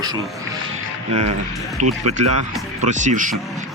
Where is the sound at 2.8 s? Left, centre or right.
Right.